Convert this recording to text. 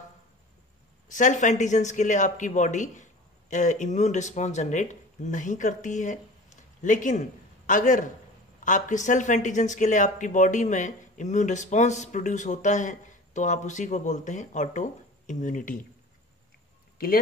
Self antigens के लिए आपकी body immune response generate नहीं करती है। लेकिन अगर आपके सेल्फ एंटीजेंस के लिए आपकी बॉडी में immune response produce होता है तो आप उसी को बोलते हैं auto immunity. Clear?